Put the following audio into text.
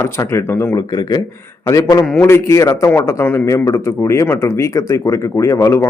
Chocolate வந்து உங்களுக்கு இருக்குது. அதே போல் மூளைக்கு ரத்த ஓட்டத்தை வந்து மேம்படுத்தக்கூடிய மற்றும் வீக்கத்தை குறைக்கக்கூடிய வலுவான.